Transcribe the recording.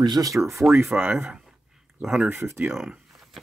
Resistor 45 is 150 ohm.